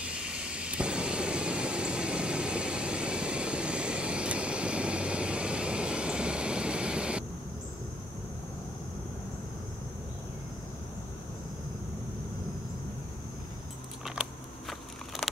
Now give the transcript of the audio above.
(no speech)